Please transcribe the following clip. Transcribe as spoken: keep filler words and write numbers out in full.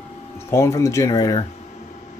Pulling from the generator.